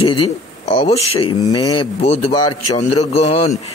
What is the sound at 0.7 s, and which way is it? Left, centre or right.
Speech, left.